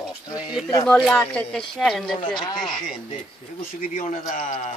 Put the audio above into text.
Il primo latte che scende. Il primo latte che scende, e questo che ti da.